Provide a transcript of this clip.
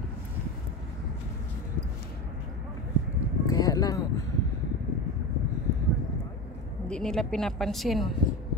Kaya lang, hindi nila pinapansin.